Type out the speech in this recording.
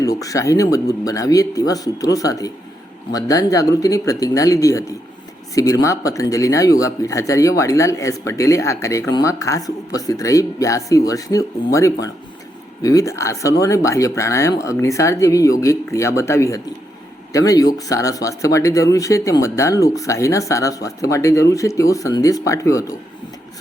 લોકશાહીને મજબૂત બનાવીએ તેવા સૂત્રો સાથે મતદાન જાગૃતિની પ્રતિજ્ઞા લીધી હતી. શિબિરમાં પતંજલિના યોગા પીઠાચાર્ય વાડીલાલ એસ પટેલે આ કાર્યક્રમમાં ખાસ ઉપસ્થિત રહી 82 વર્ષની ઉંમરે પણ વિવિધ આસનો અને બાહ્ય પ્રાણાયામ, અગ્નિસાર જેવી યોગિક ક્રિયા બતાવી હતી. તેમણે યોગ સારા સ્વાસ્થ્ય માટે જરૂરી છે તેમ મતદાન લોકશાહીના સારા સ્વાસ્થ્ય માટે જરૂરી છે તેવો સંદેશ પાઠવ્યો હતો.